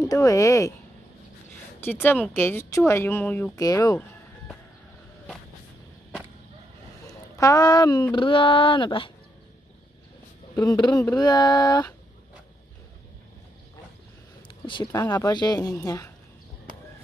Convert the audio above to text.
Tôi chỉ cho một cái chua yêu mu yêu cái luôn. Pham bữa nè bà. Bữa bữa bữa. Chỉ bán cái bao giờ nhỉ?